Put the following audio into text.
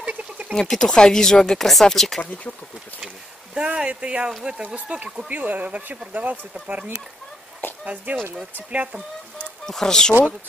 Я петуха вижу, ага, красавчик. Парничок какой-то, что ли? Да, это я в Истоке купила. Вообще продавался это парник. А сделали вот цыплятам. Ну хорошо.